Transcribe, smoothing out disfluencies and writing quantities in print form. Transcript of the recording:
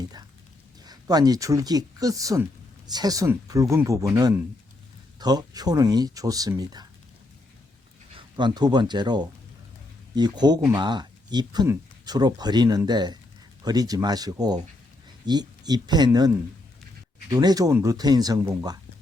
또한 이 줄기 끝순, 새순, 붉은 부분은 더 효능이 좋습니다. 또한 두 번째로 이 고구마 잎은 주로 버리는데 버리지 마시고 이 잎에는 눈에 좋은 루테인 성분과